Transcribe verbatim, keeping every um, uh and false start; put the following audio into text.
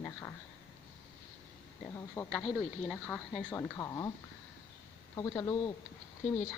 นะคะ เดี๋ยวเราโฟกัสให้ดูอีกทีนะคะ ในส่วนของ พระพุทธรูปที่มี